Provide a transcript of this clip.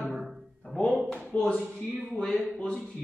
Tá bom? Positivo e positivo.